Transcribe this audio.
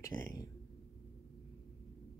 Chain.